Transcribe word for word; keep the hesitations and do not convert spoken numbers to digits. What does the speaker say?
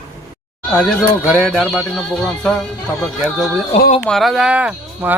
આજે તો ઘરે દાળ બાટીનો પ્રોગ્રામ છે, તો આપણે ઘેર જવું પડશે. ઓહો, મહારાજ આયા.